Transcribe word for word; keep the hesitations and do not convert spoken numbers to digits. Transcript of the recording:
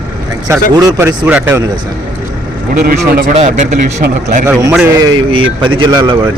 Sir, Gudur పరిస్థితి కూడా అట్టే ఉంది కదా సార్? గూడూరు విషయంలో కూడా అభ్యర్థుల విషయంలో సార్, క్లారిటీ. ఉమ్మడి ఈ పది జిల్లాల్లో కూడా.